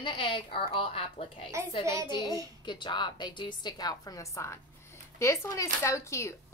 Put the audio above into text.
And the egg are all appliques. So they do, good job, they do stick out from the side. This one is so cute.